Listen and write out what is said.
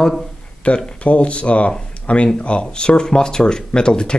That Paul's, Surfmaster metal detector.